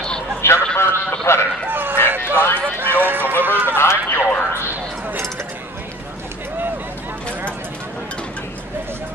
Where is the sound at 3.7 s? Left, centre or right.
Left.